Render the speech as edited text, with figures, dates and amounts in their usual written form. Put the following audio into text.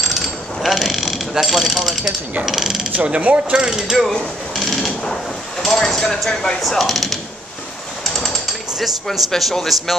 Nothing. So that's what they call a tension gear. So the more turn you do, the more it's going to turn by itself. What makes this one special, this mill.